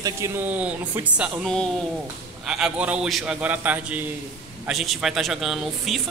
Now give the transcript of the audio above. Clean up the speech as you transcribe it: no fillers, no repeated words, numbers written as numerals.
Aqui no futsal, agora hoje, agora à tarde, a gente vai estar jogando FIFA.